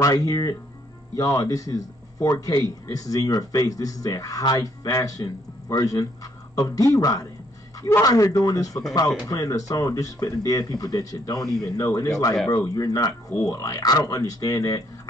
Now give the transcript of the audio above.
Right here, y'all, this is 4K. This is in your face. This is a high fashion version of DRotten. You out here doing this for clout, playing a song disrespecting dead people that you don't even know. And it's like, bro, you're not cool. Like, I don't understand that.